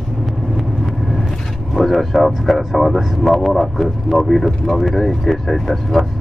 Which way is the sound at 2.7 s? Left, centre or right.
Centre.